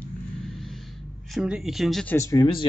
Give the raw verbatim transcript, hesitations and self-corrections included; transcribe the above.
Şimdi ikinci tesbihimiz.